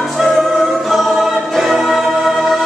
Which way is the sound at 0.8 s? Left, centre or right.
Centre.